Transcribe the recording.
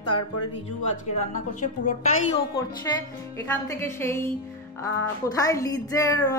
তারপরে রিজু আজকে রান্না করছে, পুরোটাই ও করছে। এখান থেকে সেই কোথায় লিডসের।